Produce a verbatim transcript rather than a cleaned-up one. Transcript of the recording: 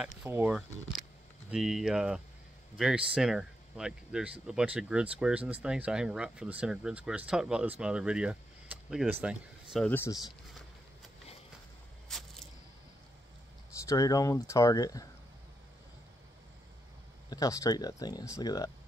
For the uh, very center, like there's a bunch of grid squares in this thing, so I aim right for the center grid squares. I talked about this in my other video. Look at this thing. So this is straight on with the target. Look how straight that thing is. Look at that.